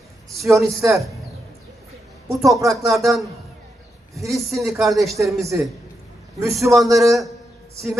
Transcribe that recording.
Siyonistler bu topraklardan Filistinli kardeşlerimizi, Müslümanları silmek